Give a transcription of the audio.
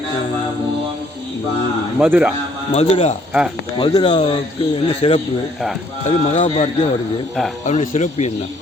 மதுரா. மதுரா. மதுராவுக்கு என்ன சிறப்பு? அது மகாபாரதியாக வருது. அதனுடைய சிறப்பு என்ன?